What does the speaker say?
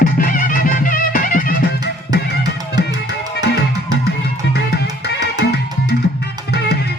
(no speech)